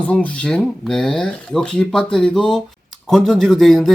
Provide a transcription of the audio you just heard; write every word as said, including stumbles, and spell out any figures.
송수신. 네, 역시 이 배터리도 건전지로 되어 있는데.